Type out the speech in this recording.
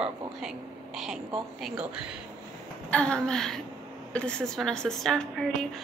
Horrible angle. This is Vanessa's staff party.